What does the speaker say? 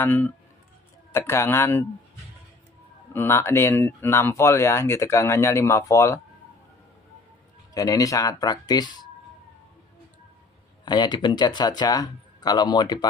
Tegangan 6 volt ya, ini tegangannya 5 volt. Dan ini sangat praktis, hanya dipencet saja. Kalau mau dipakai.